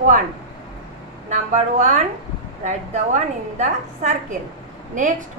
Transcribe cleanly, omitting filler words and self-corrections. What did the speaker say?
1. Number 1, write the 1 in the circle. Next.